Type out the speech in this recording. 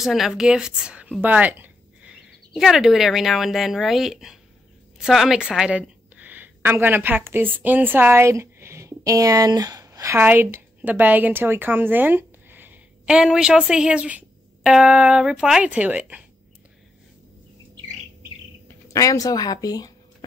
Of gifts, but you gotta do it every now and then, right? So I'm excited. I'm gonna pack this inside and hide the bag until he comes in, and we shall see his reply to it. I am so happy.